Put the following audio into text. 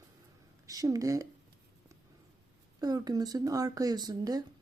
Şimdi örgümüzün arka yüzünde.